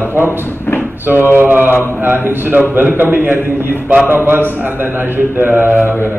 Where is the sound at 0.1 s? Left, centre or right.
Right.